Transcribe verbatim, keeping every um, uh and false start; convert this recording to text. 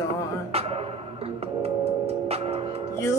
On. You.